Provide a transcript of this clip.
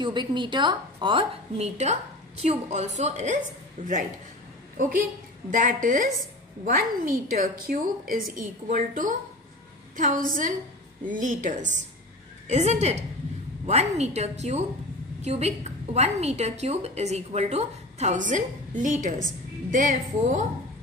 Cubic meter or meter cube also is right. Okay, that is 1 meter cube is equal to 1000 liters, isn't it? 1 meter cube is equal to 1000 liters. Therefore,